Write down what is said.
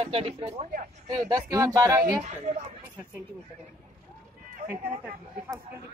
का डिफरेंस। तो 10 के बाद 12 आ गया। Sir, centimetre, centimetre दिखा।